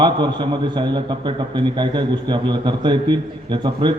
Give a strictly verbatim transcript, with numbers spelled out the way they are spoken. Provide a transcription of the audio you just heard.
पाच वर्षामध्ये शाळेला टप्प्याटप्प्याने काय काय गोष्टी आपल्याला करता येतील याचा प्रयत्न.